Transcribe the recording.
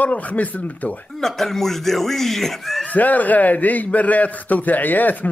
الخميس المفتوح. نقل مزدوج. سار غادي برات اختو تعيات.